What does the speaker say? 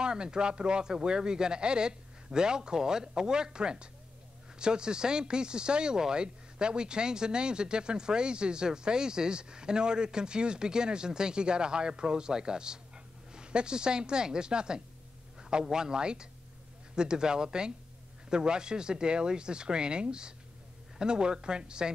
Department drop it off at wherever you're going to edit, they'll call it a workprint. So it's the same piece of celluloid that we change the names of different phrases or phases in order to confuse beginners and think you got to hire pros like us. That's the same thing. There's nothing. A one light, the developing, the rushes, the dailies, the screenings, and the work print, same.